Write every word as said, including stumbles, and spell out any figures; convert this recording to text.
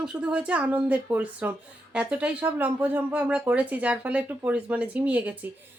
শুধু হয়েছে আনন্দের পরিশ্রম। এতটাই সব লম্পঝম্প আমরা করেছি, যার ফলে একটু মানে ঝিমিয়ে গেছি।